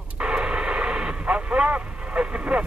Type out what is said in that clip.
François, est-ce que tu as